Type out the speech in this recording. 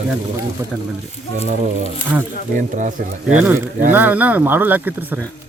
28 ಮಂದಿ ರೀ. ಎಲ್ಲರೂ ಏನು ತ್ರಾಸಿಲ್ಲ? ಏನೂ ಇಲ್ಲ, ಇನ್ನೂ ಮಾಡೋ ಲೆಕ್ಕ ಇತ್ತು ಸರ್.